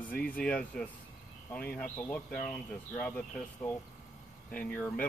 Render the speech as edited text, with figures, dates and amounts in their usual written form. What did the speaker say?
As easy as just, I don't even have to look down, just grab the pistol and your middle.